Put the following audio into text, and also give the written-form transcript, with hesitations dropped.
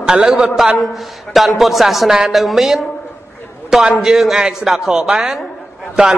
ឥឡូវបើតន់ពុទ្ធសាសនានៅមាន តន់យើងអាចស្ដាប់ធម៌បាន តន់។